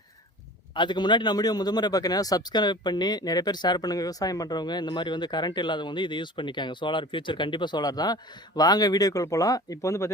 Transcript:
அதுக்கு முன்னாடி நம்ம வீடியோ முதமுறை பார்க்குறேன்னா சப்ஸ்கிரைப் பண்ணி நிறைய பேர் ஷேர் பண்ணுங்கள். விவசாயம் பண்ணுறவங்க இந்த மாதிரி வந்து கரண்ட் இல்லாதவங்க வந்து இதை யூஸ் பண்ணிக்காங்க. சோலார் ஃபியூச்சர் கண்டிப்பாக சோலார் தான். வாங்க வீடியோக்குள்ள போகலாம். இப்போ வந்து பார்த்தீங்கன்னா.